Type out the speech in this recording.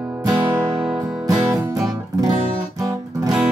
(no speech)